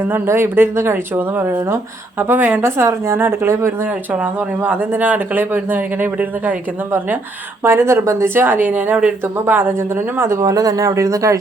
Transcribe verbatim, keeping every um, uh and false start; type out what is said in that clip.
ഇവിടെ ഇരുന്ന് കഴിച്ചോ എന്ന് പറയണു. അപ്പോൾ വേണ്ട സാർ, ഞാൻ അടുക്കളയിൽ പോയിരുന്ന് കഴിച്ചോളാം എന്ന് പറയുമ്പോൾ അതെന്തിനാ അടുക്കളയിൽ പോയിരുന്ന് കഴിക്കണേ, ഇവിടെ ഇരുന്ന് കഴിക്കുന്നെന്നും പറഞ്ഞ് മനു നിർബന്ധിച്ച് അലീനേനെ അവിടെ ഇരുത്തുമ്പോൾ ബാലചന്ദ്രനും അതുപോലെ തന്നെ അവിടെ ഇരുന്ന് കഴിച്ചു.